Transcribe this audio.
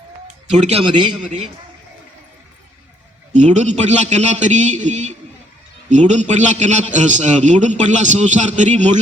थोडक्यामध्ये, मोडून पडला कणा तरी, मोडून पडला कणा, मोडून पडला संसार तरी मोडला.